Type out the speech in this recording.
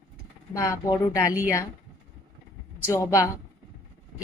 বা বড় ডালিয়া, জবা।